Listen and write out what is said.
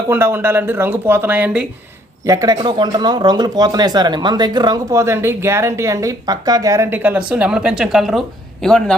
కాకుండా ఉండాలండి, రంగు పోతున్నాయండి, ఎక్కడెక్కడో కొంటున్నాం, రంగులు పోతున్నాయి సార్ అని. మన దగ్గర రంగు పోదండి, గ్యారంటీ అండి, పక్కా గ్యారంటీ కలర్స్. నెమల పెంచం కలరు ఇగోండి.